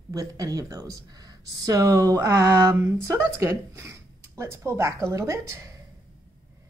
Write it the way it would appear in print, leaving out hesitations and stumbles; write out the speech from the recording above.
with any of those. So that's good. Let's pull back a little bit.